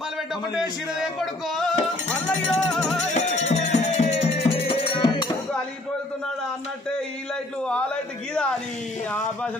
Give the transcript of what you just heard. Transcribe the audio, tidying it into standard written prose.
ఒకటే శిరదే కొడుకు మల్లయ్యో అలిగిపోతున్నాడు అన్నట్టే ఈ లైట్లు ఆ లైట్ గీదా అని ఆ భాష.